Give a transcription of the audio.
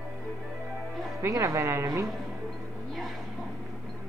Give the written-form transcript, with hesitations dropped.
Speaking of an enemy.